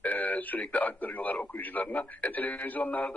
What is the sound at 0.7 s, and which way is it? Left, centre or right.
A man's voice, left.